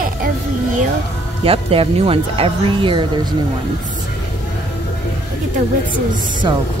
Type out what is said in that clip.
Every year? Yep, they have new ones. Every year there's new ones. Look at the witches. So cool.